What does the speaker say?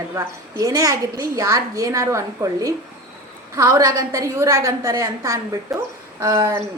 ಅಲ್ವಾ? ಏನೇ ಆಗಿರಲಿ, ಯಾರು ಏನಾರು ಅಂದ್ಕೊಳ್ಳಿ, ಅವ್ರಾಗಂತಾರೆ ಇವ್ರಾಗಂತಾರೆ ಅಂತ ಅಂದ್ಬಿಟ್ಟು.